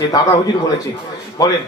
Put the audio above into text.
দাদা হুজুর বলেছে। বলেন।